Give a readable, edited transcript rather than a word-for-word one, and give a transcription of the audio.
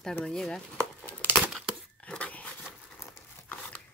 Tardó en llegar. Ok.